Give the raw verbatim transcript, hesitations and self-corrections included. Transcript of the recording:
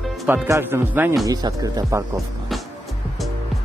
Под каждым зданием есть открытая парковка.